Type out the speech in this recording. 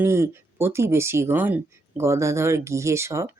প্রতিবেশীগণ, গদাধর গৃহে সব।